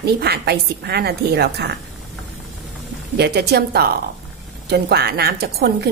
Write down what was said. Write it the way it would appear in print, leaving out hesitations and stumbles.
นี่ผ่านไป 15 นาทีแล้วค่ะ เดี๋ยวจะเชื่อมต่อจนกว่าน้ำจะข้นขึ้น